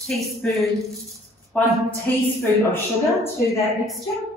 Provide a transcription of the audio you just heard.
1 teaspoon of sugar to that mixture.